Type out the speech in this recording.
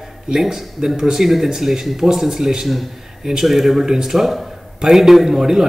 Links, then proceed with installation. Post installation, ensure you're able to install PyDev module on